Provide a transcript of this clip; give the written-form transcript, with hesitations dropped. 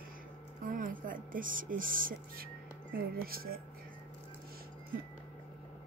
Oh my god, this is such realistic.